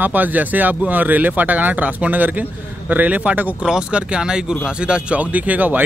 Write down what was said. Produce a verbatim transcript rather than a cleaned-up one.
यहाँ पास जैसे आप रेलवे फाटक आना ट्रांसपोर्ट नगर के रेलवे फाटक को क्रॉस करके आना, ये गुरु घासीदास चौक दिखेगा, वाइट।